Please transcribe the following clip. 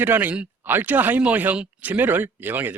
질환인 알츠하이머형 치매를 예방해.